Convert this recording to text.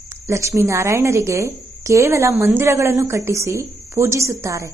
ಲಕ್ಷ್ಮೀನಾರಾಯಣರಿಗೆ ಕೇವಲ ಮಂದಿರಗಳನ್ನು ಕಟ್ಟಿಸಿ ಪೂಜಿಸುತ್ತಾರೆ.